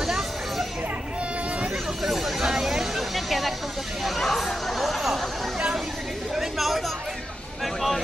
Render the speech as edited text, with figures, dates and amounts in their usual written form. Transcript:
Oda? Nem akarok hozzáérni. Nem kell megfogni. Menj már oda! Menj már oda!